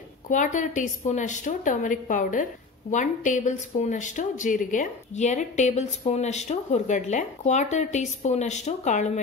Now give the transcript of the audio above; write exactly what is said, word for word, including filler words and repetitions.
Quarter tea spoon ಅಷ್ಟು turmeric powder, one table spoon ಅಷ್ಟು ಜೀರಿಗೆ, ಎರಡು ಟೇಬಲ್ ಸ್ಪೂನ್ ಅಷ್ಟು ಹುರ್ಗಡ್ಲೆ, quarter tea spoon ಅಷ್ಟು ಕಾಳು.